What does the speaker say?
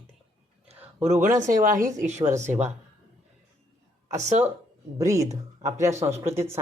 रुग्णसेवा हीच ईश्वरसेवा असं ब्रीद आपल्या संस्कृतीत.